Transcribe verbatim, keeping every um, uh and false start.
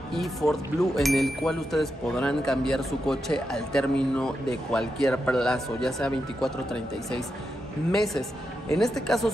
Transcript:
Y Ford Blue, en el cual ustedes podrán cambiar su coche al término de cualquier plazo, ya sea veinticuatro o treinta y seis meses. En este caso,